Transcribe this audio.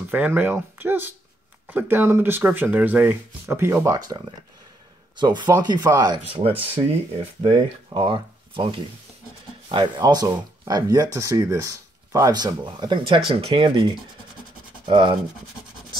Fan mail, just click down in the description. There's a P.O. box down there. So Funky Fives. Let's see if they are funky. I've yet to see this 5 symbol. I think Texan Candy